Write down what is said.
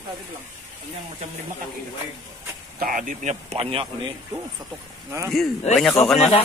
Ini yang macam 5 kaki. Tadi punya banyak ni. Tu satu. Nah. Ih, banyak kau kan, Mas?